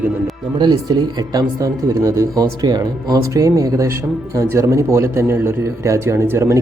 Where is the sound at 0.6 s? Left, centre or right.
Right.